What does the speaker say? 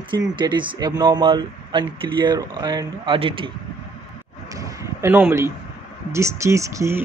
Anything that is abnormal, unclear and oddity. Anomaly, जिस चीज़ की।